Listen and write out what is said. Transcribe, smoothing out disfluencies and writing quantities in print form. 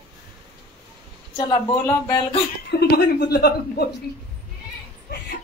चला बोला, welcome to my blog बोली।